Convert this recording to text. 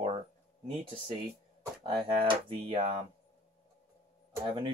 Or need to see, I have a new